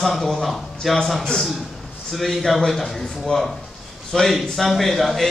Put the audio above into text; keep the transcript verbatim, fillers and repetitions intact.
上多少？加上四，是不是应该会等于负二？所以三倍的 a。